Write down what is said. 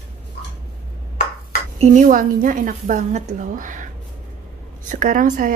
Ini wanginya enak banget loh. Sekarang saya